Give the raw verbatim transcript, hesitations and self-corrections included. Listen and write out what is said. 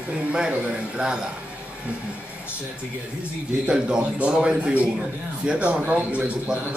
Primero de la entrada. Jeter Dunn, doscientos noventa y uno, siete jonrón y veinticuatro.